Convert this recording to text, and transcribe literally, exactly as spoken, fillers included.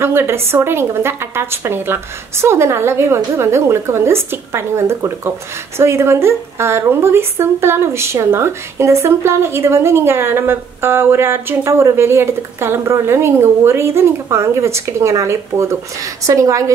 உங்கள் ட்ரெஸ்ஸோடு நீங்கள் வந்து அட்டாச் பண்ணிடலாம். ஸோ அது நல்லாவே வந்து வந்து உங்களுக்கு வந்து ஸ்டிக் பண்ணி வந்து கொடுக்கும். ஸோ இது வந்து ரொம்பவே சிம்பிளான விஷயம்தான். இந்த சிம்பிளான இது வந்து நீங்கள் நம்ம ஒரு அர்ஜென்ட்டாக ஒரு வெளி இடத்துக்கு கிளம்புறோம் இல்லைன்னு நீங்கள் ஒரு இது நீங்கள் வாங்கி வச்சுக்கிட்டீங்கனாலே போதும். ஸோ நீங்கள் வாங்கி